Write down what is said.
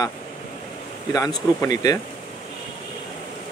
இதை அன்ஸ்க்ரூ பண்ணிவிட்டு.